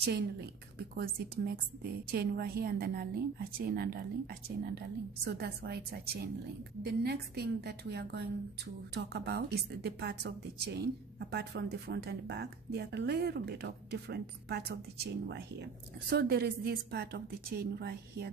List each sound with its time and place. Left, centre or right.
0.0 s a woman's voice: right